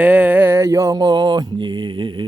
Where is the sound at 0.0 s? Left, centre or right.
Centre.